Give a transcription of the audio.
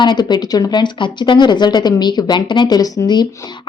అయితే పెట్టి చూడండి ఫ్రెండ్స్, ఖచ్చితంగా రిజల్ట్ అయితే మీకు వెంటనే తెలుస్తుంది.